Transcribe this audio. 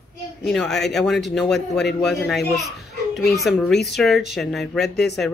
You know, I wanted to know what it was, and I was doing some research, and I read this, I